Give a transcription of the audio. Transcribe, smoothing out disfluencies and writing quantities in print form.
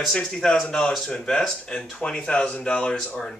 I have $60,000 to invest and $20,000 are in